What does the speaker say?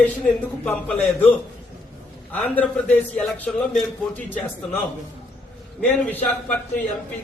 ఎందుకు పంపలేదు? ఆంధ్రప్రదేశ్ ఎలక్షన్ లో మేము పోటీ చేస్తున్నాం. నేను విశాఖపట్నం ఎంపీ.